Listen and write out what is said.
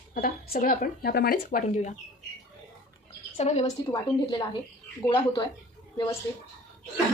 आता सगळं आपण याप्रमाणेच वाटून घेऊया. सगळं व्यवस्थित वाटून घेतलेलं आहे. गोळा होतोय व्यवस्थित.